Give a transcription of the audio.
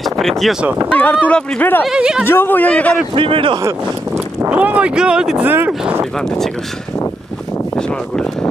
Es precioso. Llegar tú la primera. Yo voy a llegar el primero. Oh my god, it's there. Flipante, chicos. Es una locura.